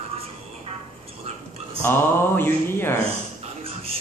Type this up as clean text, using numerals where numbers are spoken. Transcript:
Oh, you here?